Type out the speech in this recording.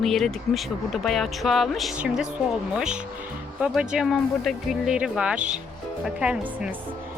Yere dikmiş ve burada bayağı çoğalmış. Şimdi solmuş. Babacığımın burada gülleri var. Bakar mısınız?